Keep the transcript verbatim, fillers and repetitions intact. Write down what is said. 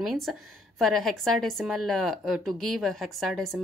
Means for a hexadecimal, uh, uh, to give a hexadecimal.